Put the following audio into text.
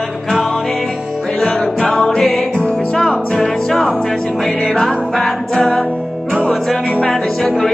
กับเขาดิไปเลิกกับเขาดิไม่ชอบเธอชอบเธอฉันไม่ได้รักแฟนเธอ รู้ว่าเธอมีแฟนแต่ฉันก็